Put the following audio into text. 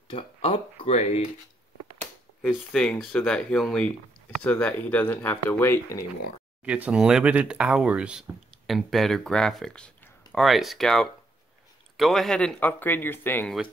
To upgrade his thing so that he doesn't have to wait anymore. Gets unlimited hours and better graphics. Alright, Scout, go ahead and upgrade your thing with